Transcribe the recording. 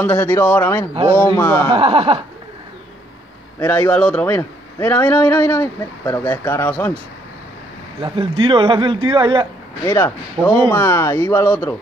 ¿Dónde se tiró ahora? Mira. Arriba. Bomba. Mira, ahí va el otro, mira. Mira, mira, mira, mira, mira. Pero qué descarado son. Le hace el tiro, le hace el tiro allá. Mira, toma, ahí va el otro.